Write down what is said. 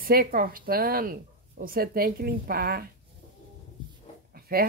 Você cortando, você tem que limpar a ferramenta.